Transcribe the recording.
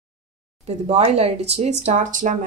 இப்போ இது பாயில் ஆகிடுச்சு. ஸ்டார்ச்லாம்.